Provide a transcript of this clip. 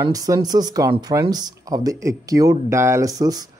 Consensus Conference of the Acute Dialysis